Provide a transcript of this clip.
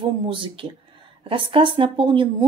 Музыки. Рассказ наполнен.